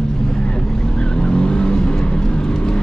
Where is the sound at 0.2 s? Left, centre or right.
Centre.